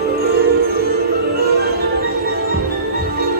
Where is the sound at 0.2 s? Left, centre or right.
Right.